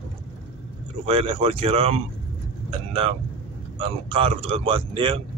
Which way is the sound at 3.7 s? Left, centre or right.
Right.